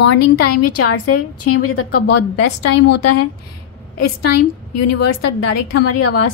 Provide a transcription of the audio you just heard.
Morning time ये 4 से 6 बजे तक का बहुत बेस्ट टाइम होता है। इस टाइम यूनिवर्स तक डायरेक्ट हमारी आवाज़।